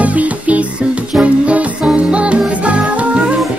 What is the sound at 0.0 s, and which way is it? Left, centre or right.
Music, right.